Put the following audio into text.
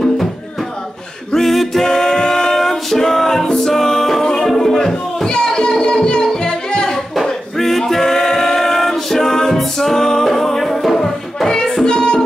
Redemption song. Yeah. Redemption song. It's